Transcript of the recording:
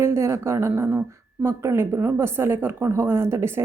ಇಲ್ಲದೆ ಇರೋ ಕಾರಣ ನಾನು ಮಕ್ಕಳನ್ನಿಬ್ಬರು ಬಸ್ಸಲ್ಲೇ ಕರ್ಕೊಂಡು ಹೋಗೋಣ ಅಂತ ಡಿಸೈಡ್.